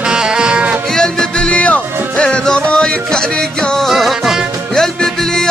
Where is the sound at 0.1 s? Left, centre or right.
Centre.